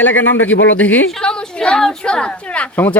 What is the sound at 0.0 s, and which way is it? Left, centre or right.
Speech, left.